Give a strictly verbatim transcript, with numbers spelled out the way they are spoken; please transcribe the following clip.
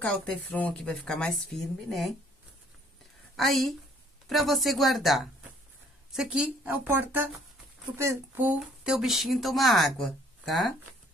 O teflon aqui vai ficar mais firme, né? Aí, pra você guardar. Isso aqui é o porta pro pe-, pro teu bichinho tomar água, tá?